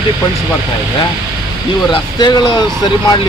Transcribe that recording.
Funds ಬರ್ತಾ ಇದೆ. ನೀವು ರಸ್ತೆಗಳು ಸರಿ ಮಾಡಲಿ.